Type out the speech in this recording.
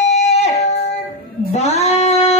ಬಾ.